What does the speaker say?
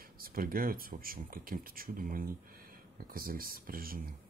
Сопрягаются, в общем, каким-то чудом они оказались сопряжены.